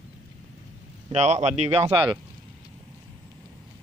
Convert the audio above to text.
Gawak padi urang, Sal.